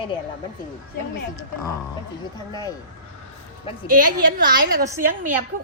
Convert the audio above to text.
เนี่ยล่ะมันสิ อ๋อ มันสิอยู่ทางใน มันสิ แอร์เย็นหลายแล้วก็เสียงแหมบคือ